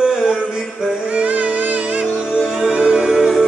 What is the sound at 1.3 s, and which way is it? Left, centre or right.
Music, right.